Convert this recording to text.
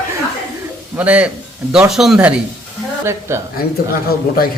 মানে দর্শনধারী একটা। আমি তো কাঁঠাল গোটাই।